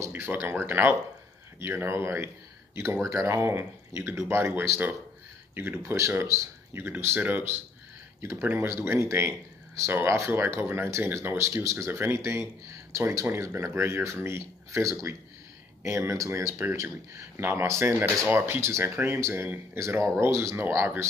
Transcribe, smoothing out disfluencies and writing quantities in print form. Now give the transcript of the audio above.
To be fucking working out. You know, like, you can work out at home. You could do body weight stuff. You could do push-ups. You could do sit-ups. You could pretty much do anything. So I feel like COVID-19 is no excuse, because if anything, 2020 has been a great year for me physically and mentally and spiritually. Now, am I saying that it's all peaches and creams and is it all roses? No, obviously.